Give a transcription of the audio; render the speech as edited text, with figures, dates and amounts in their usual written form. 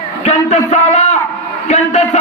Ghantasala.